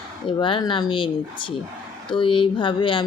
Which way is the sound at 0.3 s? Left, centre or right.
Left.